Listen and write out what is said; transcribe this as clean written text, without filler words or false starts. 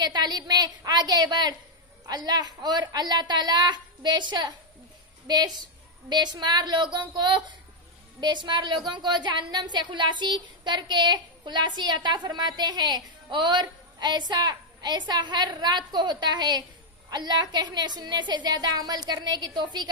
तालिब में आगे बढ़। अल्लाह और अल्लाह ताला बेशुमार लोगों को जहन्नम से खुलासी करके खुलासी अता फरमाते हैं और ऐसा ऐसा हर रात को होता है। अल्लाह कहने सुनने से ज़्यादा अमल करने की तौफीक।